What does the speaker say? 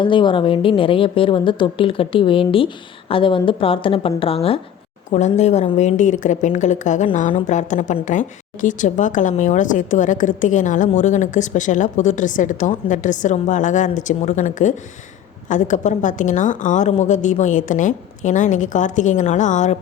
குழந்தை வரம் வேண்டி நிறைய பேர் வந்து தொட்டில் கட்டி வேண்டி அதை வந்து பிரார்த்தனை பண்ணுறாங்க. குழந்தை வரம் வேண்டி இருக்கிற பெண்களுக்காக நானும் பிரார்த்தனை பண்ணுறேன். இன்னைக்கு செவ்வாய்க்கிழமையோடு சேர்த்து வர கிருத்திகைனால முருகனுக்கு ஸ்பெஷலாக புது ட்ரெஸ் எடுத்தோம். இந்த ட்ரெஸ்ஸு ரொம்ப அழகாக இருந்துச்சு முருகனுக்கு. அதுக்கப்புறம் பார்த்திங்கன்னா 6 முக தீபம் ஏற்றினேன். ஏன்னா இன்றைக்கி கார்த்திகைங்கனால 6.